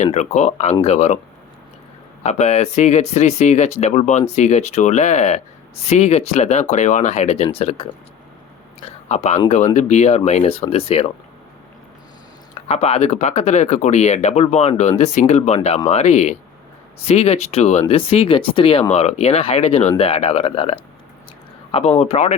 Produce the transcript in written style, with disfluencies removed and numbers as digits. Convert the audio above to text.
இருக்கோ அங்கே வரும். அப்போ CH3 CH double bond CH2வில் சிஹெச்சில் தான் குறைவான ஹைட்ரஜன்ஸ் இருக்குது. அப்போ அங்கே வந்து பிஆர் மைனஸ் வந்து சேரும். அப்போ அதுக்கு பக்கத்தில் இருக்கக்கூடிய டபுள் பாண்ட் வந்து சிங்கிள் பாண்டாக மாறி CH2 வந்து CH3யாக மாறும். ஏன்னா ஹைட்ரஜன் வந்து ஆட் ஆகிறதால. அப்போ உங்கள் ப்ராடக்ட்.